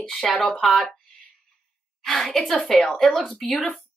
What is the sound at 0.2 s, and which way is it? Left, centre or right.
Speech, centre.